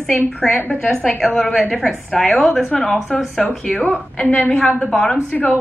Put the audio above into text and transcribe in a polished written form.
Same print, but just like a little bit different style. This one also so cute. And then we have the bottoms to go